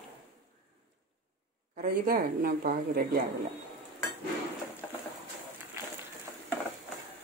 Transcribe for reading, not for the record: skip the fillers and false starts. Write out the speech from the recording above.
கரையுதா? இன்னும் பாகு ரெடி ஆகலை.